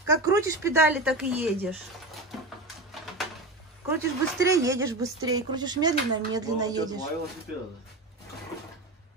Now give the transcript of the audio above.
Как крутишь педали, так и едешь. Крутишь быстрее, едешь быстрее. Крутишь медленно, медленно едешь. Два велосипеда.